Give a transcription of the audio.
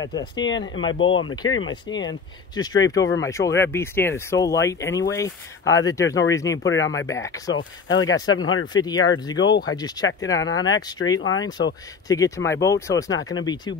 Got the stand and my bow. I'm going to carry my stand just draped over my shoulder. That B stand is so light anyway that there's no reason to even put it on my back. So I only got 750 yards to go. I just checked it on onX straight line so to get to my boat, so it's not going to be too